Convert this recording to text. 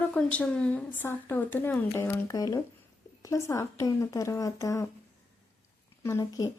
కొంచెం సాఫ్ట్ అవుతూనే ఉంటాయి వంకాయలు. ఇట్లా సాఫ్ట్ అయిన తర్వాత మనకి.